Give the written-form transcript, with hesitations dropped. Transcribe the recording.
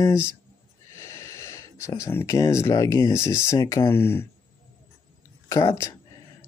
75, la gen se 54.